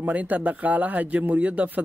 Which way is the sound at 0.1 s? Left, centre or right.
Right.